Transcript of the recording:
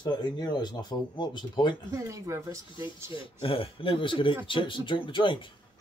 13 euros, and I thought, what was the point? Neither of us could eat chips. Yeah, neither of us could eat the chips and drink the drink.